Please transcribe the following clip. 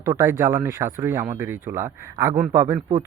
এতটাই জ্বালানি সাশ্রয়ী আমাদের এই চুলা। আগুন পাবেন।